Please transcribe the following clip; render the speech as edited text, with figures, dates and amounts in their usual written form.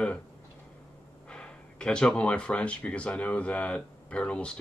Catch up on my French because I know that Paranormal.